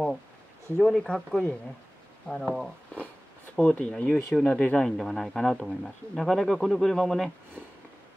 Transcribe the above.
非常にかっこいいね、スポーティーな優秀なデザインではないかなと思います。なかなかこの車もね、